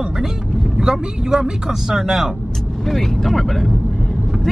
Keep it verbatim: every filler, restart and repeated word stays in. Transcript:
Brittany. You got me. You got me concerned now. Baby, don't worry about that.